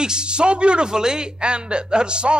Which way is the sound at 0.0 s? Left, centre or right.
Right.